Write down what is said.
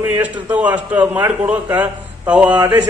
ಎಷ್ಟು ಇರ್ತಾವೋ ಅಷ್ಟು ಮಾಡಿಕೊಡೋಕ ತಾವು ಆದೇಶ.